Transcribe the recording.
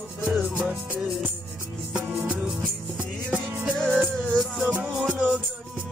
ඔබ මට කිසිදු කිසිවිට සමු නොගන්න.